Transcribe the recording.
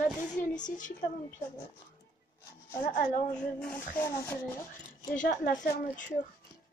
La deuxième ici, Chica Vampiro. Voilà, alors je vais vous montrer à l'intérieur. Déjà, la fermeture.